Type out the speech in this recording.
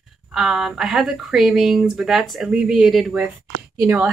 I have the cravings, but that's alleviated with, you know, I'll